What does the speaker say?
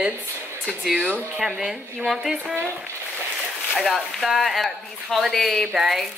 To do. Camden, you want this one? I got that and these holiday bags.